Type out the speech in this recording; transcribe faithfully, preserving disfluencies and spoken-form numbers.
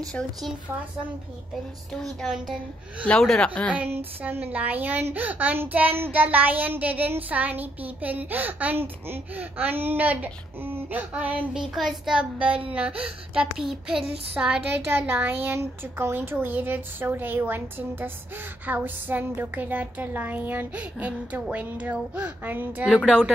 Searching for some people to eat and then Louder. And some lion, and then the lion didn't saw any people, and and, uh, and because the the people saw the lion to going to eat it, so they went in the house and looked at the lion in the window, and then Looked out.